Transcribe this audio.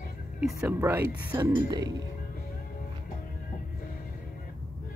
It's a bright Sunday.